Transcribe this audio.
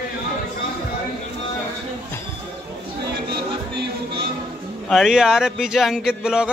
अरे आ रहे पीछे अंकित ब्लॉगर।